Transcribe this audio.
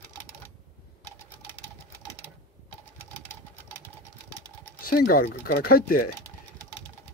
線があるからかえって。